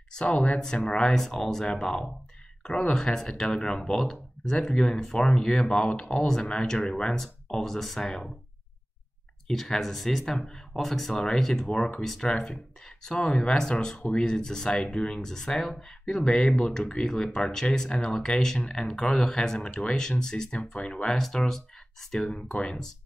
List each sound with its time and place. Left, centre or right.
0.1 s speech: left
9.5 s speech: centre
13.2 s speech: left
20.5 s speech: left